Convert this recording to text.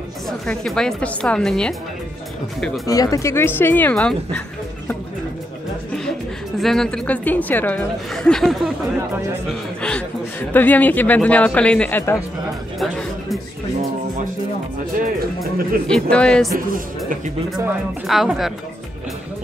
Słuchaj, chyba jesteś sławny, nie? Chyba tak. Ja takiego jeszcze nie mam. Ze mną tylko zdjęcia robią. To wiem, jaki będę miała kolejny etap. No właśnie, mam nadzieję. I to jest Taki był cel. Autor.